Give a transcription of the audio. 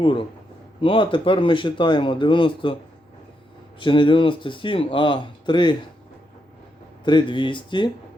Курок. Ну, а тепер ми вважаємо 90, чи не 97, а 3 3200.